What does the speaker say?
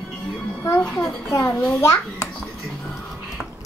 本当や。